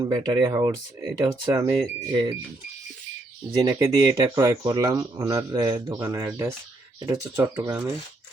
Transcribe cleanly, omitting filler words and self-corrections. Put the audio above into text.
Battery house. এটা হচ্ছে আমি জিনাকে দিয়ে এটা ক্রয় করলাম, ওনার দোকানের অ্যাড্রেস। এটা হচ্ছে চট্টগ্রামে।